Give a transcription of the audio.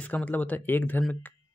इसका मतलब होता है एक धर्म।